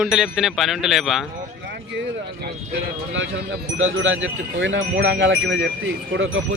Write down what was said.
ఉంటే లేపుతేనే పని ఉంటే లేపా. 2 లక్షల బుడ్డ చూడ అని చెప్తే పోయినా 3 అంగాల కింద చెప్తే చూడకపోతే.